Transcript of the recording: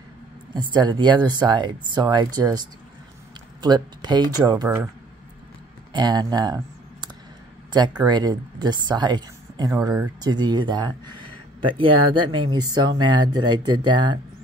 instead of the other side. So I just flipped the page over and decorated this side in order to do that. But yeah, that made me so mad that I did that.